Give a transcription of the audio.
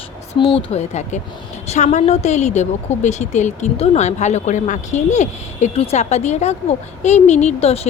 Smooth হয়ে থাকে। সামান্য তেলই দেবো, খুব বেশি তেল কিন্তু নয়। ভালো করে মাখিয়ে নিয়ে একটু চাপা দিয়ে রাখবো এই মিনিট 10।